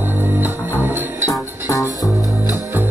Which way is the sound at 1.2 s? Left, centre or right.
Left.